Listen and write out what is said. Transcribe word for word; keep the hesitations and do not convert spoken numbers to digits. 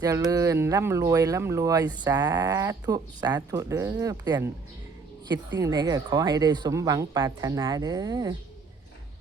เจริญร่ำรวยร่ำรวยสาธุสาธุเด้อเพื่อน คิดสิ่งใดก็ขอให้ได้สมหวังปรารถนาเด้อ